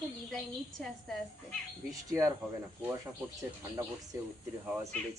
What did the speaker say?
বিদায় নিচ্ছে আস্তে আস্তে। বৃষ্টি আর হবে না, কুয়াশা পড়ছে, ঠান্ডা পড়ছে, উত্তরে হাওয়া ছেড়েছে।